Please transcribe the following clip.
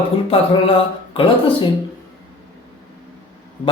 फुलपाखराला कळत असेल.